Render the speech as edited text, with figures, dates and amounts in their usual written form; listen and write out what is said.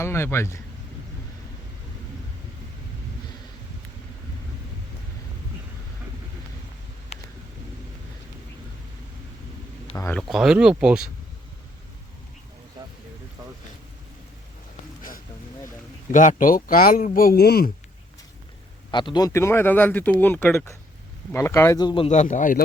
नाही पाहिजे. आयला काय रे हो पाऊस. घाटो काल ऊन, आता 2-3 मैदान झालं तिथं ऊन कडक, मला कळायचंच बंद झालं आईला.